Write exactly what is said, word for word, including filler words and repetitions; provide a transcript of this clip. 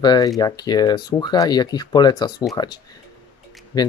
Jakie słucha i jakich poleca słuchać. Więc